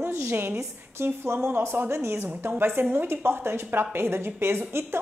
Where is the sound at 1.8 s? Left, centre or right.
Right.